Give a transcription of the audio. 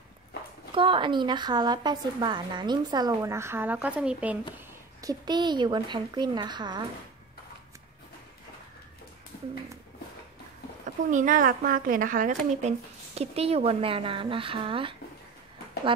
ก็อันนี้นะคะ180 บาทนะ นิ่ม slow นะคะ แล้วก็จะมีเป็น คิตตี้อยู่บนเพนกวินนะคะ พวกนี้น่ารักมากเลยนะคะ แล้วก็จะมีเป็นคิตตี้อยู่บนแมวน้ำนะคะ